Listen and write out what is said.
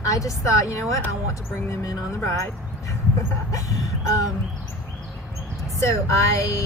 I just thought, you know what, I want to bring them in on the ride. So I